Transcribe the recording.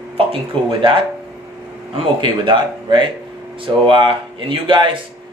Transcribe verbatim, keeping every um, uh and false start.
Fucking cool with that. I'm okay with that, right? So, uh, and you guys,